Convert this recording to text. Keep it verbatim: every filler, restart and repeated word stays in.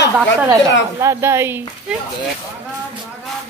আলাদাই।